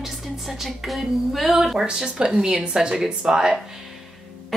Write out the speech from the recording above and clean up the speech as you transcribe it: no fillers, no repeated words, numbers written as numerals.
Just in such a good mood. Work's just putting me in such a good spot.